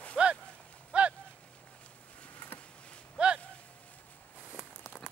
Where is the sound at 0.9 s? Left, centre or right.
Right.